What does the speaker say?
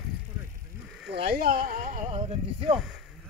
Por aí a bendición.